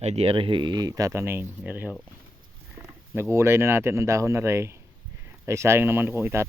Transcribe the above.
Ay di ari ho itatanim. Ari ho. Nagulay na natin ang dahon na re. Ay sayang naman kung.